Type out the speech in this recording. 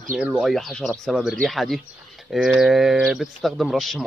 تنقل له اي حشرة بسبب الريحة دي. بتستخدم رش.